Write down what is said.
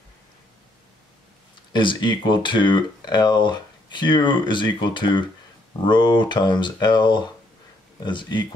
Is equal to LQ is equal to rho times L is equal.